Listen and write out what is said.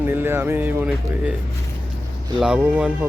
নিলে আমি মনে করি লাভবান হবে।